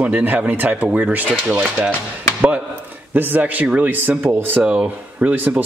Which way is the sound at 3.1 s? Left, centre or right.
Right.